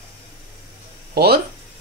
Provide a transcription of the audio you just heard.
और।